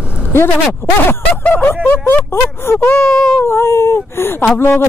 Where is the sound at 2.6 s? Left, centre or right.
Left.